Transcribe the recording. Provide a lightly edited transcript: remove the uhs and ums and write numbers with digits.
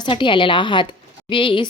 साठी आलेला आहात. वेळी.